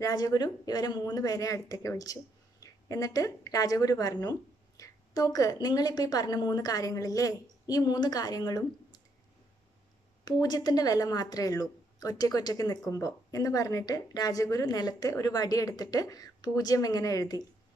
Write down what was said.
രാജഗുരു ഇവരെ മൂന്ന് പേരെ അടുത്തേക്ക് വിളിച്ചു. എന്നിട്ട് രാജഗുരു പറഞ്ഞു, നോക്ക്, നിങ്ങളിപ്പോൾ ഈ പറഞ്ഞ മൂന്ന് കാര്യങ്ങളില്ലേ, ഈ മൂന്ന് കാര്യങ്ങളും പൂജ്യത്തിന്റെ വില മാത്രമേ ഉള്ളൂ ഒറ്റയ്ക്കൊറ്റയ്ക്ക് നിൽക്കുമ്പോൾ എന്ന് പറഞ്ഞിട്ട് രാജഗുരു നിലത്ത് ഒരു വടിയെടുത്തിട്ട് പൂജ്യം ഇങ്ങനെ എഴുതി.